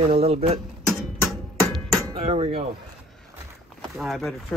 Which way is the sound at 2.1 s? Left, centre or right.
Centre.